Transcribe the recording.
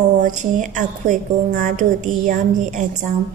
ဝေါ်ခြင်းအခွင့်ကို ငါတို့သည် ရမည်အကြောင်း။